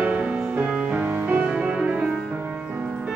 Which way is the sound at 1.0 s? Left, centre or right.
Right.